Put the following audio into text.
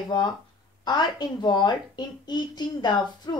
Are involved in eating the fruit.